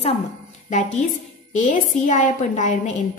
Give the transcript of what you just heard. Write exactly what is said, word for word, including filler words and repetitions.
Sum, that is A C ആയപ്പോൾ ഉണ്ടായിരുന്ന N.